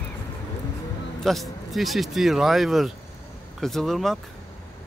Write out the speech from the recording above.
This is the river Kızılırmak.